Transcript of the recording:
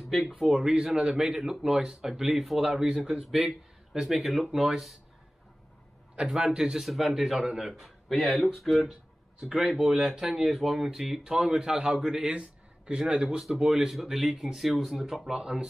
Big for a reason, and they've made it look nice, I believe, for that reason, because it's big. Let's make it look nice. Advantage, disadvantage, I don't know. But yeah, it looks good. It's a great boiler, 10 years warranty. Time will tell how good it is, because you know the Worcester boilers, you've got the leaking seals in the top lot and